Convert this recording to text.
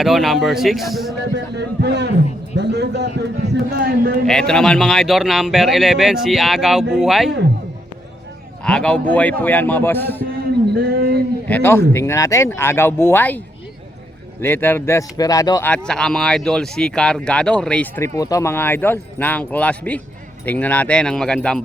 Number 6. Ito naman mga idol, number 11, si Agaw Buhay. Agaw Buhay po yan mga boss. Ito, tingnan natin, Agaw Buhay. Little Desperado at saka mga idol si Cargado. Race 3 po to mga idol ng Class B. Tingnan natin ang magandang